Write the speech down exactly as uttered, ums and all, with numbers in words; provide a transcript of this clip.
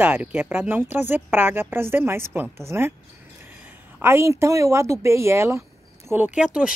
Que é para não trazer praga para as demais plantas, né? Aí então eu adubei ela, coloquei a trouxinha.